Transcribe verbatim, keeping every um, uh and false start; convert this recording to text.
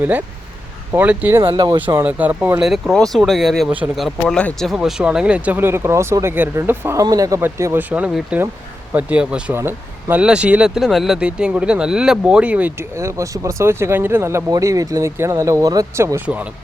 ക്വാളിറ്റിയിൽ നല്ല പശുവാണ്. കറുപ്പ് വെള്ളയിൽ ക്രോസ് കൂടെ കയറിയ പശുവാണ്. കറുപ്പ് വെള്ള എച്ച് എഫ് പശുവാണെങ്കിൽ എച്ച് എഫിൽ ഒരു ക്രോസ് കൂടെ കയറിയിട്ടുണ്ട്. ഫാമിനൊക്കെ പറ്റിയ പശുവാണ്, വീട്ടിലും പറ്റിയ പശുവാണ്. നല്ല ശീലത്തിൽ, നല്ല തീറ്റയും കൂടി, നല്ല ബോഡി വെയിറ്റ്. പശു പ്രസവിച്ച് കഴിഞ്ഞിട്ട് നല്ല ബോഡി വെയിറ്റിൽ നിൽക്കുകയാണ്. നല്ല ഉറച്ച പശുവാണ്.